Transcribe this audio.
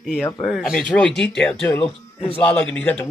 Yep. I mean, it's really detailed, too. It looks a lot like him. He's got the